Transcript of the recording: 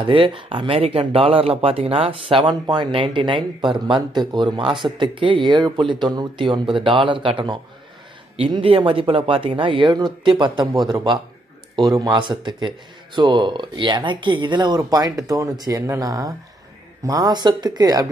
அது அமெரிக்கன் டாலரில் பார்த்தீங்கன்னா 7.99 பர் மந்த், ஒரு மாதத்துக்கு $7.99 கட்டணும். இந்திய மதிப்பில் பார்த்தீங்கன்னா 719 ரூபாய் ஒரு மாதத்துக்கு. ஸோ எனக்கு இதில் ஒரு பாயிண்ட் தோணுச்சு, என்னென்னா மாதத்துக்கு.